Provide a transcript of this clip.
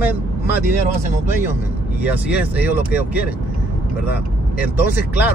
más dinero hacen los dueños, men. Y así es, ellos lo que ellos quieren, ¿verdad? Entonces, claro.